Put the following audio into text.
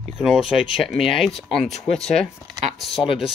You can also check me out on Twitter at Solidus.